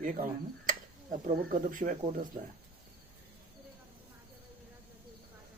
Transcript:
एक प्रमोद कदम शिवाय कोणच नाही.